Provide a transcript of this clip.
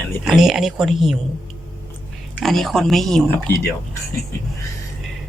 อันนี้คนหิว อันนี้คนไม่หิว ทัพพีเดียว